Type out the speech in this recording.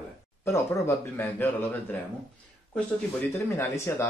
Però probabilmente, ora lo vedremo, questo tipo di terminale si adatta.